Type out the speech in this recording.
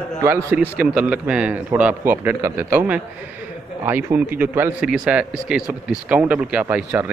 12 series के मुतल्लिक मैं थोड़ा आपको अपडेट कर देता हूँ। मैं आईफोन की जो 12 सीरीज़ है, इसके इस वक्त डिस्काउंटेबल क्या प्राइस चल रहे।